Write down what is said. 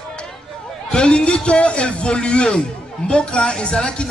Tolingi to évoluer. Mboka ezalaki.